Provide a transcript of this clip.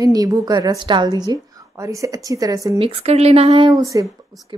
नींबू का रस डाल दीजिए और इसे अच्छी तरह से मिक्स कर लेना है। उसके।